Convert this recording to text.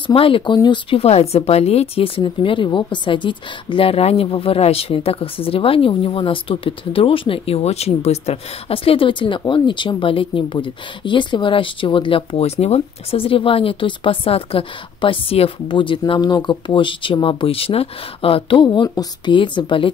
Смайлик, он не успевает заболеть, если, например, его посадить для раннего выращивания, так как созревание у него наступит дружно и очень быстро, а следовательно, он ничем болеть не будет. Если выращивать его для позднего созревания, то есть посадка, посев будет намного позже, чем обычно, то он успеет заболеть.